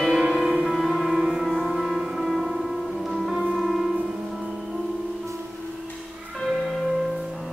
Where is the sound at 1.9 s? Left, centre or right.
Centre.